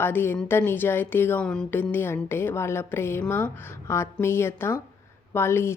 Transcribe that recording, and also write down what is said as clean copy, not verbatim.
అది ఎంత నిజాయితీగా ఉంటుంది అంటే వాళ్ళ ప్రేమ, ఆత్మీయత వాళ్ళు.